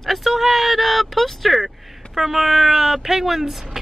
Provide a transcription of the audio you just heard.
I still had a poster from our Penguins.